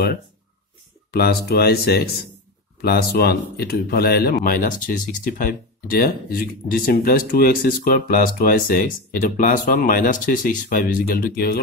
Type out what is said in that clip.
Plus twice x plus 1, এইটো ইফালে আহিলে মাইনাছ 365। এতিয়া this implies two x square plus twice x, এইটো plus 1 minus 365 is equal to কি হৈ গ'ল?